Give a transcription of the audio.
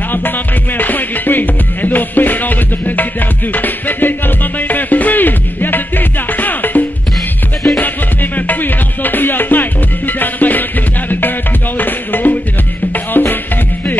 Also my main man Frankie Free and Lil Free and always the place to get down to. But they got my main man Free. Yes indeed. But they got my main man Free and also New York Mike. Two down to my young dude, Davin Girl, always the place to roll with them. And also GC.